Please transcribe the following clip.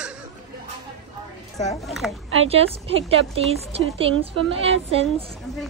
Okay. I just picked up these two things from Essence.